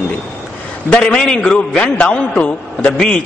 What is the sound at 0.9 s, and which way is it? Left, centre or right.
A man's voice, centre.